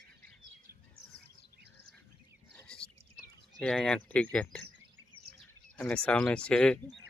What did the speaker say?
એ entry gate અને સામે છે.